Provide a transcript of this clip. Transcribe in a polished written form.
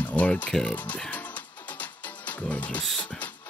Orchid. Gorgeous.